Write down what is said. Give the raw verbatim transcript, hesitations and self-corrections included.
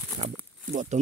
Tá botando.